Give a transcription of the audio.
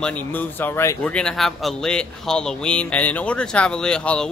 Money moves, all right? We're gonna have a lit Halloween, and in order to have a lit Halloween,